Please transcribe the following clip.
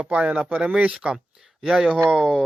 Запаяна перемичка. Я його.